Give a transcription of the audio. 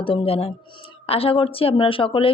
জানাই। আশা করছি আপনারা সকলেই।